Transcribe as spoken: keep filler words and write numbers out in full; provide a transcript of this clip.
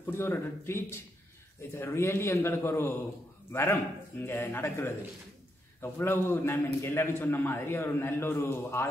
இப்படி ஒரு ரிட்ரீட் இது ரியலி எங்களுக்கு ஒரு வரம் இங்கே நடக்கிறது. எவ்வளவு நம்ம இங்கே எல்லாரும் சொன்ன மாதிரி ஒரு நல்ல ஒரு.